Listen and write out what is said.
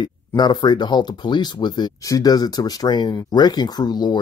Not afraid to halt the police with it. She does it to restrain Wrecking Crew Lord.